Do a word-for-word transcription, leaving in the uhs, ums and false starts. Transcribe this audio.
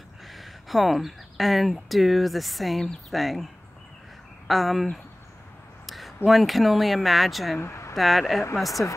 home and do the same thing. Um, one can only imagine that it must have